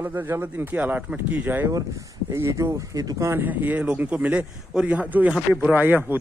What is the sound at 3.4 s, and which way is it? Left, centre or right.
Speech, right.